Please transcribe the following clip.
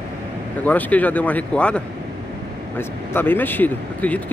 Agora acho que ele já deu uma recuada, mas tá bem mexido. Acredito que